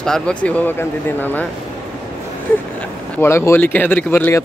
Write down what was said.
ಸ್ಟಾರ್ಬಕ್ಸಿಗೆ ಹೋಗ್ಬೇಕಂತಿದ್ದೀನಿ ನಾನು. ಒಳಗೆ ಹೋಗ್ಲಿಕ್ಕೆ ಹೆದರಿಕೆ ಬರ್ಲಿಕ್ಕೆ.